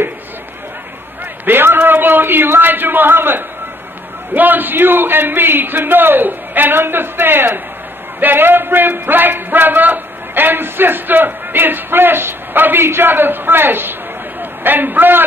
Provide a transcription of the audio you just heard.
The Honorable Elijah Muhammad wants you and me to know and understand that every black brother and sister is flesh of each other's flesh and blood.